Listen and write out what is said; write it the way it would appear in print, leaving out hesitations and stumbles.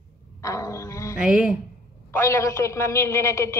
है। पहिलाको सेटमा मिल्दैन त्यति।